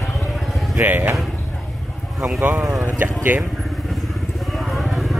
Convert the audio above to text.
Rẻ, không có chặt chém.